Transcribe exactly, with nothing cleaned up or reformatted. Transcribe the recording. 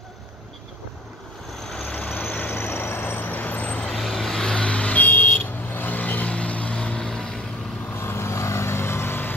(no speech)